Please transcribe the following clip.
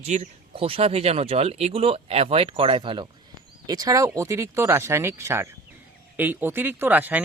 সবজির খোসা ভেজানো জল, এগুলো অ্যাভয়েড করাই ভালো। এছাড়াও অতিরিক্ত রাসায়নিক সার, এই অতিরিক্ত রাসায়নিক।